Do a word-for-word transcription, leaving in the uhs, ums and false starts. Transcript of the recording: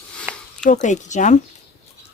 Roka ekeceğim.